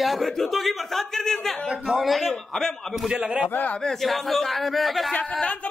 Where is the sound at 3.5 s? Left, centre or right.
Left.